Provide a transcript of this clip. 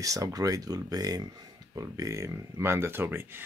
This upgrade will be mandatory.